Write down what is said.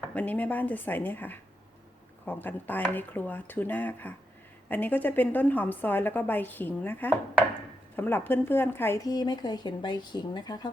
วันนี้แม่บ้านจะใส่เนี่ยค่ะ ของกันตายในครัวทูน่าค่ะ อันนี้ก็จะเป็นต้นหอมซอยแล้วก็ใบขิงนะคะ สำหรับเพื่อนๆใครที่ไม่เคยเห็นใบขิงนะคะเขา